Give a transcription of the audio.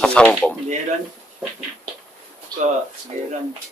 하상범. 내란 국가 내란.